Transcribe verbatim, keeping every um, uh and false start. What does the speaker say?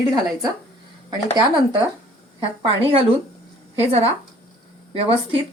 मीठ घालायचं आणि त्यानंतर ह्यात पाणी घालून हे जरा व्यवस्थित.